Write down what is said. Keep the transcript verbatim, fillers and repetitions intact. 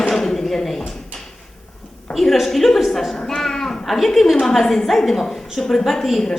Зробити для неї? Іграшки любиш, Саша? Да. А в який ми магазин зайдемо, щоб придбати іграшки?